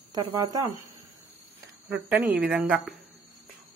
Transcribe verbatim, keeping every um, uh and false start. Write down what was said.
తర్వాత రొట్టెని ఈ విధంగా.